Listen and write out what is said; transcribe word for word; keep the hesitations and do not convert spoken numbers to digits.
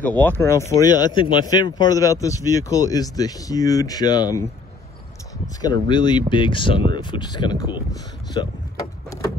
A walk around for you. I think my favorite part about this vehicle is the huge, um, it's got a really big sunroof, which is kinda cool. So.